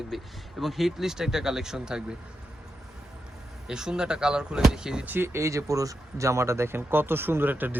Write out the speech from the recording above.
এবং hit list একটা collection থাকবে। এই সুন্দর একটা কালার খুলে দেখিয়ে দিচ্ছি। এই যে পুরো জামাটা দেখেন কত সুন্দর একটা।